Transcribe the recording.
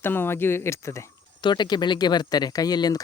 ಉತ್ತಮವಾಗಿ ಇರ್ತದೆ. ತೋಟಕ್ಕೆ ಬೆಳಗ್ಗೆ ಬರ್ತಾರೆ, ಕೈಯಲ್ಲಿ ಒಂದು.